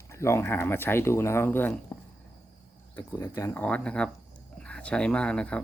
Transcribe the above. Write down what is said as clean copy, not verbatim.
ลองหามาใช้ดูนะครับเพื่อน ตะกรุดอาจารย์ออสนะครับน่าใช้มากนะครับ